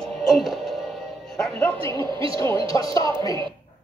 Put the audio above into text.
And nothing is going to stop me.